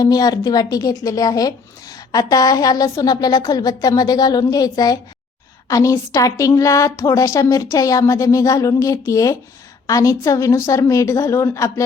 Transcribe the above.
मी अर्धी वाटी घेतलेली आहे. आता ह्या लसूण आपल्याला खलबत्त्यामध्ये घालून घ्यायचा आहे आणि स्टार्टिंगला थोड्याशा मिरच्या यामध्ये मी घालून घेते आणि चवीनुसार मीठ घालून आपल्याला.